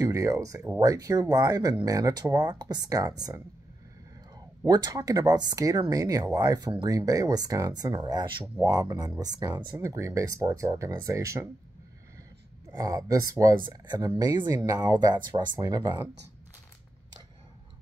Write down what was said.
Studios, right here live in Manitowoc, Wisconsin. We're talking about Skatermania live from Green Bay, Wisconsin, or Ashwaubenon, Wisconsin, the Green Bay Sports Organization. This was an amazing Now That's Wrestling event.